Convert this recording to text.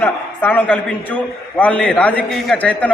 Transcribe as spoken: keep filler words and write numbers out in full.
స్థానం కల్పించు, వాళ్ళని రాజకీయంగా చైతన్య.